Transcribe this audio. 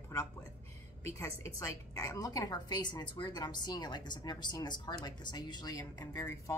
Put up with, because it's like I'm looking at her face and it's weird that I'm seeing it like this. I've never seen this card like this. I usually am very